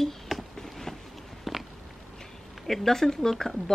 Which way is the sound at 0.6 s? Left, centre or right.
Centre.